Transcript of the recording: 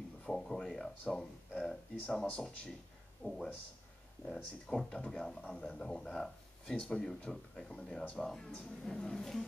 Från Korea som i samma Sochi OS, sitt korta program använde hon det här. Finns på YouTube, rekommenderas varmt.